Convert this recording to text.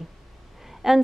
And